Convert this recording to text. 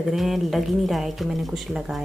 रहे हैं, लग ही नहीं रहा है कि मैंने कुछ लगाया।